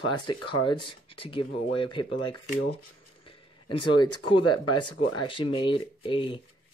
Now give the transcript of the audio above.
Plastic cards to give away a paper-like feel. And so it's cool that Bicycle actually made a